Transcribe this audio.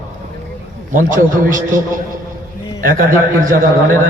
মঞ্চে উপবিষ্ট একাধিক পীরজাদা গণেরা।